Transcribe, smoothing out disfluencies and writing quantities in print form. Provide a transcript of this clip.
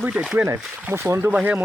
একোৱে নাই। মোৰ ফোনটোৰ বাহিৰে।